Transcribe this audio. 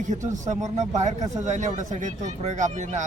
इथून समोरनं बाहेर कसं जाईल एवढ्यासाठी तो प्रयोग आपण.